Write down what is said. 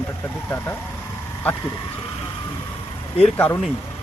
কন্ট্রাক্টরদের টাকা আটকে রেখেছে। এর কারণেই।